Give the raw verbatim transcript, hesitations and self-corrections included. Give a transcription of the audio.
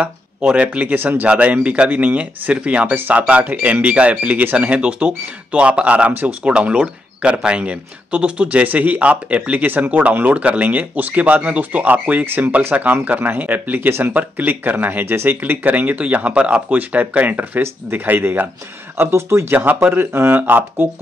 और एप्लीकेशन ज़्यादा M B का भी नहीं है, सिर्फ यहाँ पे सात आठ एम बी का एप्लीकेशन है दोस्तों, तो आप आराम से उसको डाउनलोड कर पाएंगे। तो दोस्तों जैसे ही आप एप्लीकेशन को डाउनलोड कर लेंगे उसके बाद में दोस्तों आपको एक सिंपल सा काम करना है, एप्लीकेशन पर क्लिक करना है। जैसे ही क्लिक करेंगे तो यहाँ पर आपको इस टाइप का इंटरफेस दिखाई देगा। अब दोस्तों यहाँ पर आपको